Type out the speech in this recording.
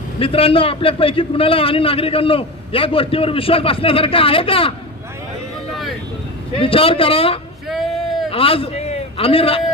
मित्रांनो, आपल्यापैकी कुणाला आणि नागरिकांनो या गोष्टीवर विश्वास बसण्यासारखा आहे का? विचार करा. आज आम्ही.